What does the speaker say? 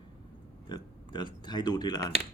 เดี๋ยวให้ดูทีละอัน